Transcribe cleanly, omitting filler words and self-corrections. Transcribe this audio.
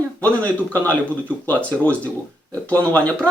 Вони на YouTube каналі будуть у вкладці розділу планування праці.